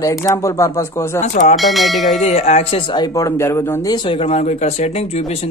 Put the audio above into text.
Example purpose కోసం so automatic అయితే access అయిపోవడం జరుగుతుంది. సో ఇక్కడ మనకు ఇక్కడ సెట్టింగ్ చూపిస్తుంది.